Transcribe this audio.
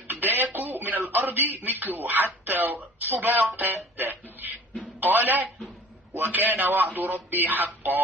أكداك من الأرض مثله حتى صبا. قال: وكان وعد ربي حقا.